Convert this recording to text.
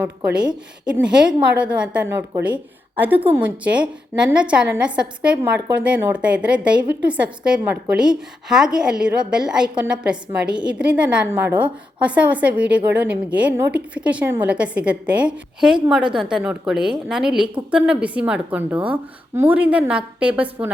ನೋಡ್ಕೊಳ್ಳಿ. ಇದನ್ನ ಹೇಗೆ ಮಾಡೋದು ಅಂತ ನೋಡ್ಕೊಳ್ಳಿ. ಅದಕ್ಕೂ ಮುಂಚೆ ನನ್ನ ಚಾನಲ್ನ ಸಬ್ಸ್ಕ್ರೈಬ್ ಮಾಡ್ಕೊಳ್ಳದೆ ನೋಡ್ತಾ ಇದ್ದರೆ ದಯವಿಟ್ಟು ಸಬ್ಸ್ಕ್ರೈಬ್ ಮಾಡ್ಕೊಳ್ಳಿ. ಹಾಗೆ ಅಲ್ಲಿರುವ ಬೆಲ್ ಐಕಾನ್ನ ಪ್ರೆಸ್ ಮಾಡಿ. ಇದರಿಂದ ನಾನು ಮಾಡೋ ಹೊಸ ಹೊಸ ವೀಡಿಯೋಗಳು ನಿಮಗೆ ನೋಟಿಫಿಕೇಷನ್ ಮೂಲಕ ಸಿಗುತ್ತೆ. ಹೇಗೆ ಮಾಡೋದು ಅಂತ ನೋಡ್ಕೊಳ್ಳಿ. ನಾನಿಲ್ಲಿ ಕುಕ್ಕರ್ನ ಬಿಸಿ ಮಾಡಿಕೊಂಡು 3ರಿಂದ 4 ಟೇಬಲ್ ಸ್ಪೂನ್.